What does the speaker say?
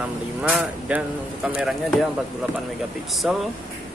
65, dan untuk kameranya dia 48 megapiksel.